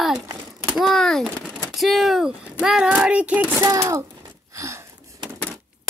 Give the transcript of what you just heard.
1, 2, Matt Hardy kicks out.